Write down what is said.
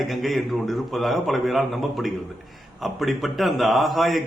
கங்கை என்று ஒன்று இருப்பதாக பல பேரால் நம்பப்படுகிறது. அப்படிப்பட்ட அந்த ஆகாய